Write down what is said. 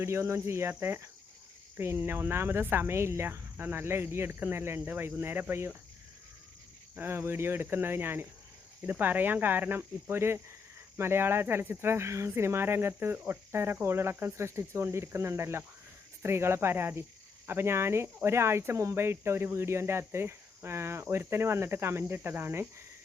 Video ഒന്നും ചെയ്യാത്ത, പിന്നെ ഒന്നാമത് സമയമില്ല, നല്ല ഇടിയെടുക്കുന്നതെല്ലാം ഉണ്ട്. വൈകുന്നേരം ഇപ്പോൾ ഈ വീഡിയോ എടുക്കുന്നത് ഞാൻ. ഇത് പറയാൻ കാരണം ഇപ്പോൾ ഒരു മലയാള ചലച്ചിത്ര സിനിമാ രംഗത്ത് ഒട്ടേറെ കോളിളക്കം സൃഷ്ടിച്ചുകൊണ്ടിരിക്കുന്നുണ്ടല്ലോ സ്ത്രീകളെ പരാതി. അപ്പം ഞാൻ ഒരാഴ്ച മുമ്പേ ഇട്ട ഒരു വീഡിയോന്റെ അകത്ത് ഒരുത്തന് വന്നിട്ട് കമന്റ് ഇട്ടതാണ്.